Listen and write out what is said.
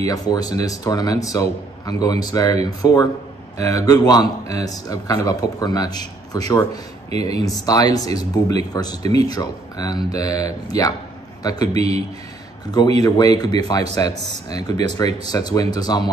A force in this tournament, so I'm going Zverev in 4. Good one, as kind of a popcorn match for sure. In styles is Bublik versus Dimitrov, and yeah, that could go either way. Could be a 5 sets and could be a straight sets win to someone.